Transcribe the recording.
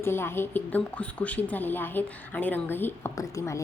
आहे, एकदम खुसखुशीत झालेले आहेत आणि रंगही अप्रतिम आले.